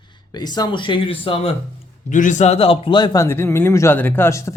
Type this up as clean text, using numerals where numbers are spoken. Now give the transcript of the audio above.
Ve İstanbul Şeyhülislam'ı Dürrizade Abdullah Efendi'nin milli mücadele karşıtı.